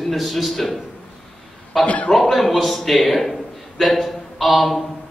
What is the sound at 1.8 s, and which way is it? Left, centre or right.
Speech, left.